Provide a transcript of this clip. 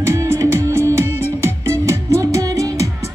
म परे।